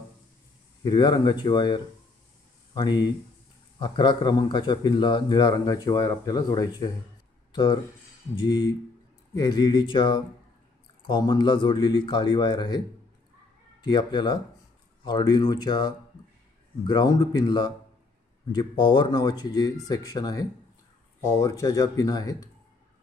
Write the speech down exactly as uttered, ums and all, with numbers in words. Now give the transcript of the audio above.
हिरव्या रंगाची वायर आणि अकरा क्रमांकाच्या पिनला निळ्या रंगाची वायर आपल्याला जोडायची आहे. तर G L E डीच्या कॉमनला जोडलेली काळी वायर आहे ती आपल्याला आर्डिनोच्या ग्राउंड पिनला, म्हणजे पॉवर नावाचे जे सेक्शन आहे, पॉवरच्या ज्या पिना आहेत.